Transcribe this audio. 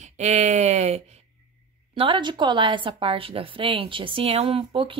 Na hora de colar essa parte da frente, assim, é um pouquinho.